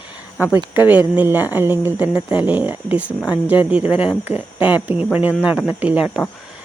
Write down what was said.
അപ്പോൾ ഇക്ക വരുന്നില്ല. അല്ലെങ്കിൽ തന്നെ തലേ ഡിസംബർ 5-ാം തീയതി വരെ നമുക്ക് ടാപ്പിങ് പണിയൊന്നും നടന്നിട്ടില്ല കേട്ടോ.